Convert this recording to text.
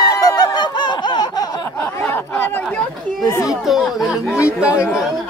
Pero yo quiero. Besito de lengüita.